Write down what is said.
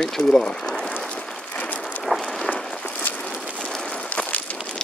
To the bottom.